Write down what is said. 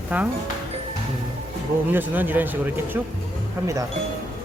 탕, 뭐 음료수는 이런 식으로 이렇게 쭉 합니다.